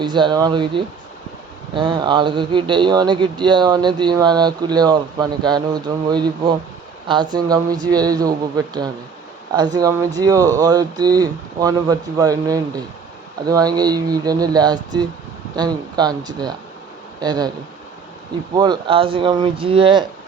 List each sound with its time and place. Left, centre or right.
0.0 s speech: centre
18.5 s speech: centre